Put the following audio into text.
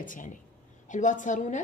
يعني حلوات سارونا.